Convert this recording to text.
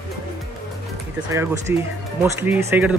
इथे सगळ्या गोष्टी मोस्टली सगळीकडे.